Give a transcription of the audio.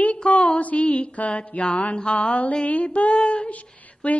Because he cut yon holly bush.